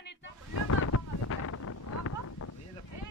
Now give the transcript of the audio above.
Le marron avec la queue noire. Et